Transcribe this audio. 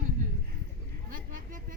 Wait, wait, wait, wait.